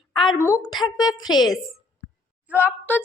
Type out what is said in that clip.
আর মুখ থাকবে ফ্রেশ। রক্ত।